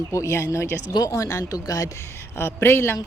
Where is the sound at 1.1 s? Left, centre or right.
Left.